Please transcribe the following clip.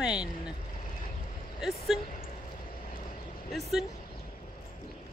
Wen. Esing. Esing.